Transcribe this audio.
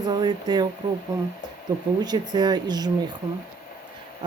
Залити окропом, то вийде із жмихом.